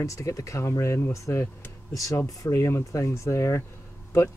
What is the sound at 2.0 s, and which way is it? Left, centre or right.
Speech, left.